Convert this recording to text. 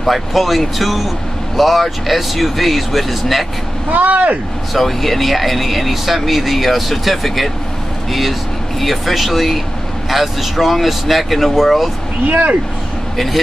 By pulling two large SUVs with his neck. Hey! So he sent me the certificate. He officially has the strongest neck in the world. Yes. In his.